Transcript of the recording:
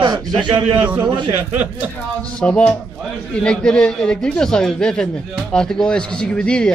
Bir de kar yağsa var ya. Sabah inekleri elektrikle sayıyoruz beyefendi. Artık o eskisi gibi değil ya.